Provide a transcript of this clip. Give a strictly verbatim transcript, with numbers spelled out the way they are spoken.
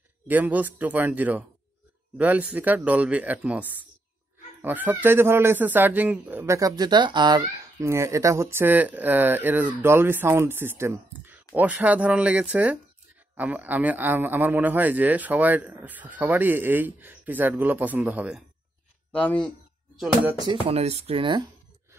Game Boost two point zero, dual speaker, Dolby Atmos. আমার সবচাইতে ভালো লেগেছে চার্জিং ব্যাকআপ যেটা, আর এটা হচ্ছে এর Dolby sound system অসাধারণ লেগেছে। আমি আমার মনে হয় যে সবাই সবারই এই ফিচারগুলো পছন্দ হবে। তো আমি চলে যাচ্ছি ফোনের স্ক্রিনে।